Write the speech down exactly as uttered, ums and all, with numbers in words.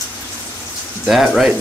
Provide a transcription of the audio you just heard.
That right